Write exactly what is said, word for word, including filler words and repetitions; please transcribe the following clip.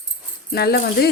நல்லா வந்து.